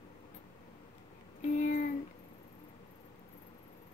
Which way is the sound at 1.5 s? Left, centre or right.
Left.